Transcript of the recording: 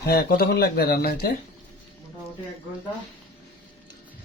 হ্যাঁ, কতক্ষণ লাগবে রান্না হইতে? মোটামুটি 1 ঘন্টা।